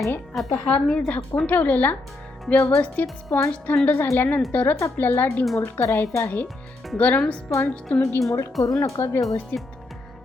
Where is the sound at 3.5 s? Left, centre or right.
Left.